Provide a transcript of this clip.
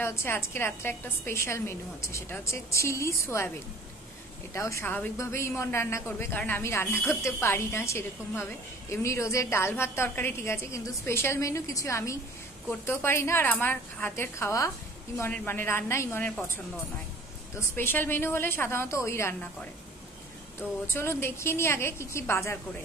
হচ্ছে আজকে রাত্রে একটা স্পেশাল মেনু হচ্ছে, সেটা হচ্ছে চিলি সয়াবিন। এটাও স্বাভাবিকভাবেই ইমন রান্না করবে, কারণ আমি রান্না করতে পারি না সেরকমভাবে। এমনি রোজের ডাল ভাত তরকারি ঠিক আছে, কিন্তু স্পেশাল মেনু কিছু আমি করতেও পারি না, আর আমার হাতের খাওয়া ইমনের মানে রান্না ইমনের পছন্দও নয়। তো স্পেশাল মেনু হলে সাধারণত ওই রান্না করে। তো চলুন দেখিয়ে নিই আগে কি কি বাজার করে।